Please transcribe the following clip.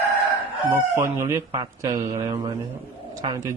บางคนเขาเรียกปากเจออะไรประมาณนี้ครับคางจะ